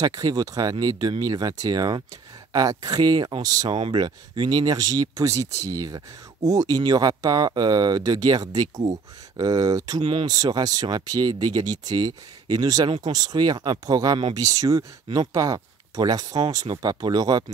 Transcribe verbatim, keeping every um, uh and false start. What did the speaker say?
Consacrer votre année deux mille vingt et un à créer ensemble une énergie positive où il n'y aura pas euh, de guerre d'ego. Euh, tout le monde sera sur un pied d'égalité et nous allons construire un programme ambitieux, non pas pour la France, non pas pour l'Europe,